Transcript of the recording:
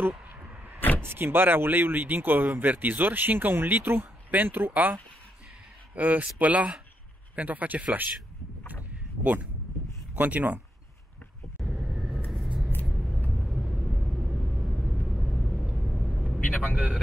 Schimbarea uleiului din convertizor și încă un litru pentru a spăla, pentru a face flush. Bun, continuăm. Bine v-am